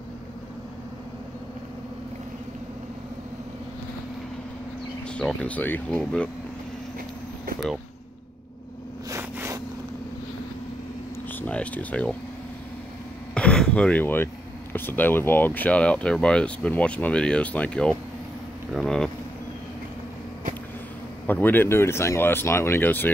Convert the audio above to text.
So y'all can see a little bit. Well, it's nasty as hell. But anyway, it's a daily vlog. Shout out to everybody that's been watching my videos. Thank y'all. And like, we didn't do anything last night. We didn't go see